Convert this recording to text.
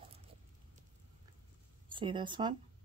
See this one?